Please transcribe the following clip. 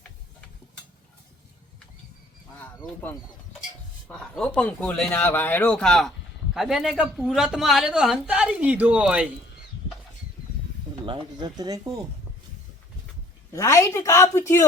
મારો પંખો, મારો પંખો લઈને આ વાયરો ખાવા. ખબર ને કે પૂરતમાં હાલે તો હંતારી દીધો હોય. લાઈટ જતી રહી કો. લાઈટ કાપ થયો.